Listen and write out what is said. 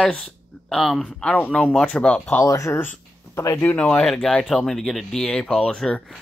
Guys, I don't know much about polishers, but I do know I had a guy tell me to get a DA polisher.